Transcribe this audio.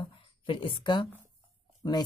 फिर इसका मैं।